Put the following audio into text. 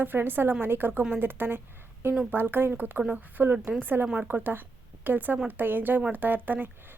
Friends ಎಲ್ಲ ಮನೆಗೆ ಕರ್ಕೊಂಬಂದಿರ್ತಾನೆ. ಇನ್ನು ಬಾಲ್ಕನಿಲಿ ಕೂತ್ಕೊಂಡು ಫುಲ್ ಡ್ರಿಂಕ್ಸ್ ಎಲ್ಲ ಮಾಡ್ಕೊಳ್ತಾ, ಕೆಲಸ ಮಾಡ್ತಾ, ಎಂಜಾಯ್ ಮಾಡ್ತಾ ಇರ್ತಾನೆ.